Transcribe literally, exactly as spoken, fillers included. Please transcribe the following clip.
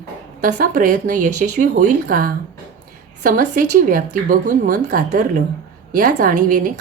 तसा प्रयत्न यशस्वी होईल का? समस्येची व्याप्ती बघून मन कातरलं. या जाणिवेने.